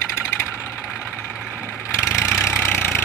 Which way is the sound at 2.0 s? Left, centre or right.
Left.